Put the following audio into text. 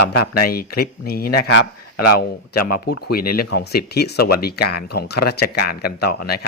สำหรับในคลิปนี้นะครับ เราจะมาพูดคุยในเรื่องของสิทธิสวัสดิการของข้าราชการกันต่อนะครั